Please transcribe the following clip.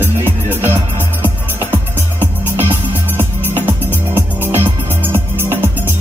And leave it at that.